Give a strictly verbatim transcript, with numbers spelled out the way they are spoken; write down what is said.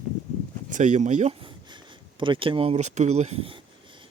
Це Йо-Майо, про яке ми вам розповіли.